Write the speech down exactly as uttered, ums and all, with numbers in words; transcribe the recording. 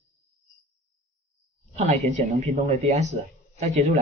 看来天线能屏东的 D S，再接入。